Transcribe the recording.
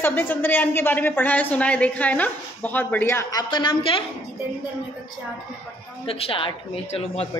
सबने चंद्रयान के बारे में पढ़ा है, सुना है, देखा है ना? बहुत बढ़िया। आपका नाम क्या है? जितेंद्र, मैं कक्षा 8 में पढ़ता हूँ। कक्षा 8 में, चलो बहुत बढ़िया।